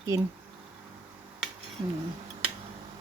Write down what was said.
กิน